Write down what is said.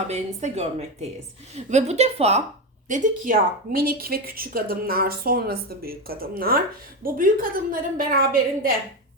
Beraberinizde görmekteyiz. Ve bu defa dedik ya, minik ve küçük adımlar sonrası büyük adımlar. Bu büyük adımların beraberinde.